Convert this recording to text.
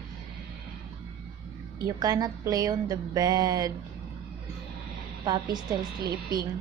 You cannot play on the bed. Papi's still sleeping.